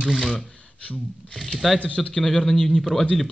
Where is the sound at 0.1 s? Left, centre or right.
Centre.